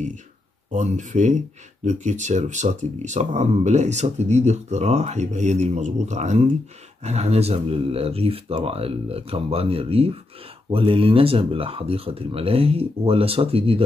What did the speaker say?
On fait du kitesurf ça te dit. طبعا بلاقي ça te dit دي اقتراح، يبقى هي دي المظبوطة عندي. إحنا هنذهب للريف طبعا ال campagne الريف، ولا لنذهب إلى حديقة الملاهي، ولا ça te dit.